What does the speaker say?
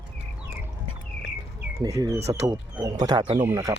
นี่คือสถูปองค์พระธาตุพนมนะครับ